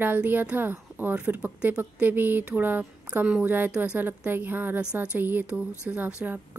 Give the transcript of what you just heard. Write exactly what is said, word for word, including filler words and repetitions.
डाल दिया था। और फिर पकते पकते भी थोड़ा कम हो जाए तो ऐसा लगता है कि हाँ रसा चाहिए, तो उस हिसाब से आप।